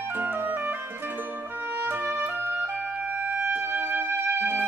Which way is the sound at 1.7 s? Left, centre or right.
Right.